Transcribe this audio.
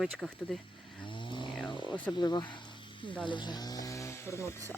Туди особливо далі вже вернутися.